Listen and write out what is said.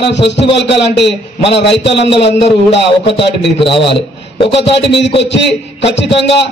స్వస్తి పలకాలంటే మన రైతులందరూ కూడా ఒకతాటి మీదకి రావాలి. ఒకతాటి మీదకి వచ్చి ఖచ్చితంగా.